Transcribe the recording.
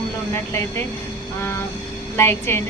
ఉన్నట్లయితే లైక్ చేయండి.